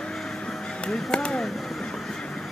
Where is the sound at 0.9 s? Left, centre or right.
Left.